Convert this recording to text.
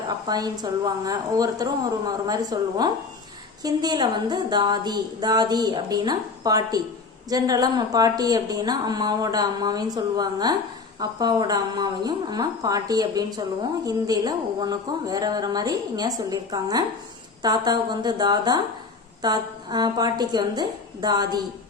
அப்பாயின்னு சொல்லுவாங்க. ஒவ்வொருத்தரும் ஒரு ஒரு மாதிரி சொல்லுவோம். ஹிந்தியில் வந்து தாதி, தாதி அப்படின்னா பாட்டி. ஜென்ரலாக நம்ம பாட்டி அப்படின்னா அம்மாவோட அம்மாவையும் சொல்லுவாங்க, அப்பாவோட அம்மாவையும் நம்ம பாட்டி அப்படின்னு சொல்லுவோம். ஹிந்தியில் ஒவ்வொன்றுக்கும் வேற வேற மாதிரி இங்கே சொல்லியிருக்காங்க. தாத்தாவுக்கு வந்து தாதா, பாட்டிக்கு வந்து தாதி.